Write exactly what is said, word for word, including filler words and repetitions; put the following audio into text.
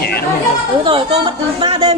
Đúng rồi, cô mất ba đêm.